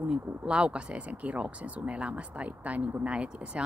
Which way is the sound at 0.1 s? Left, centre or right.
Centre.